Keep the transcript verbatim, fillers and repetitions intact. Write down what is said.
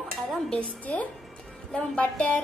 அதுதான் பெஸ்ட்டு. இல்லாமல் பட்டர்.